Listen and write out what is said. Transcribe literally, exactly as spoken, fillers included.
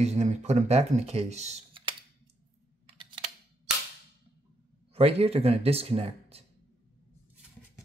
Using them, we put them back in the case. Right here, they're gonna disconnect.